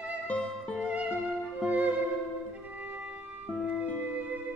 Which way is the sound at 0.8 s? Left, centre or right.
Right.